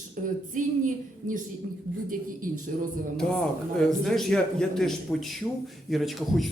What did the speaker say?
Цінні, ніж будь-які інші розове масло. Так, Має дуже знаєш, я теж почув, Ірочка, хочу.